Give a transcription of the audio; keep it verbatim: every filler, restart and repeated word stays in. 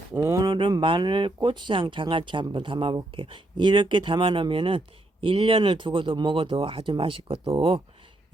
오늘은 마늘 고추장 장아찌 한번 담아 볼게요. 이렇게 담아 놓으면은 일 년을 두고도 먹어도 아주 맛있고 또.